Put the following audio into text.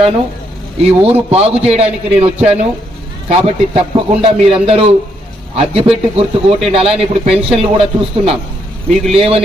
ఈ ఊరు బాగు చేయడానికి నేను వచ్చాను కాబట్టి తప్పకుండా మీరందరూ అగ్గిపెట్టి గుర్తు కోటండి. అలానే ఇప్పుడు పెన్షన్లు కూడా చూస్తున్నాం, మీకు లేవని.